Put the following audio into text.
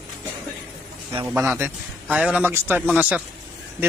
Kaya baba natin. Ayaw na mag-start mga sir. Hindi.